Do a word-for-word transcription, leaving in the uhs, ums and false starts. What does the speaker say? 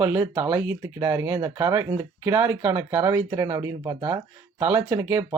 பல்லு தலையீத்து கிடாரிங்க. இந்த கர இந்த கிடாரிக்கான கறவை திறன் அப்படின்னு பார்த்தா தலைச்சனுக்கே.